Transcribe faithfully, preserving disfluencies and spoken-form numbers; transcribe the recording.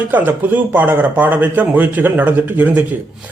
அந்த புது பாடகரை பாட வைக்க முயற்சிகள் நடந்துட்டு இருந்துச்சு.